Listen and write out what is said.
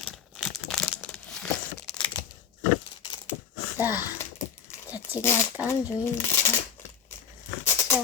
자, 지금 아직 까는 중입니다. 자.